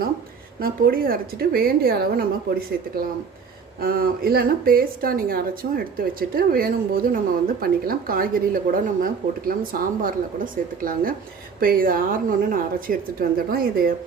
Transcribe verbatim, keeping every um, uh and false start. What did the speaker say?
நான் பொடி அரைச்சிட்டு வேண்டிய அளவு நம்ம பொடி சேர்த்துக்கலாம். இல்லைன்னா பேஸ்ட்டாக நீங்கள் அரைச்சும் எடுத்து வச்சுட்டு வேணும் போது நம்ம வந்து பண்ணிக்கலாம். காய்கறியில் கூட நம்ம போட்டுக்கலாம், சாம்பாரில் கூட சேர்த்துக்கலாங்க. இப்போ இதை ஆறணுன்னு நான் அரைச்சி எடுத்துகிட்டு வந்துடுறேன். இது.